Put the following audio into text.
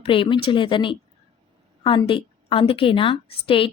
ప్రేమించలేదని అంది. అందుకేనా స్టేట్